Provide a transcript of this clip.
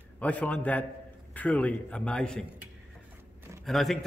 I find that truly amazing. And I think